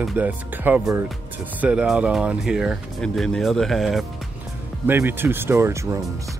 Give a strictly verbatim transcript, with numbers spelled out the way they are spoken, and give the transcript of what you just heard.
That's covered to sit out on here, and then the other half, maybe two storage rooms.